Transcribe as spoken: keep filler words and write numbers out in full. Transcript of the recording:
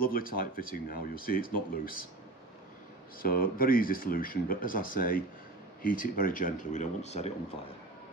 Lovely tight fitting now, you'll see it's not loose. So very easy solution, but as I say, heat it very gently, we don't want to set it on fire.